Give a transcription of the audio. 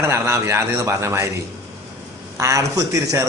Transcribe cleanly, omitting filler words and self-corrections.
നടന്നാ വിരാന്തി എന്ന് പറഞ്ഞ മാതിരി അടുപ്പ് ഇത്തിരി.